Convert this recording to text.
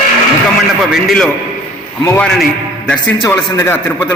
ముఖమండప వెండిలో అమ్మవారిని దర్శించవలసిందిగా తిరుపతి.